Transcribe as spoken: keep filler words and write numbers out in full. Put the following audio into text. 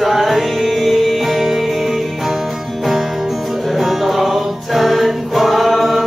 เธอตอบแทนความ